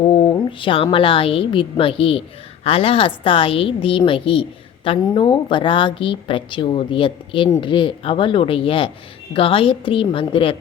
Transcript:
ஓம் ஷாமலாயை வித்மகி அலஹஸ்தாயை தீமகி தன்னோ வராகி பிரச்சோதயத் என்று அவளுடைய காயத்ரி மந்திர.